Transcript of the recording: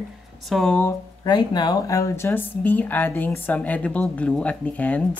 So right now, I'll just be adding some edible glue at the end.